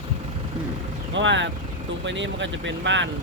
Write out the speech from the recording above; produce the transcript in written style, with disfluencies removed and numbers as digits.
อืม เพราะว่าตรงไปนี้มันก็จะเป็นบ้าน